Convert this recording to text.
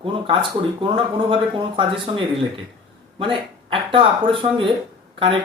কোনো কাজ করি, কোনো না কোনোভাবে কোনো কাজের সঙ্গে রিলেটেড, মানে একটা অপরের সঙ্গে কানেক্ট।